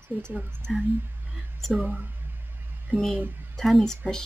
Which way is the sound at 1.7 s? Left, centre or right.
Right.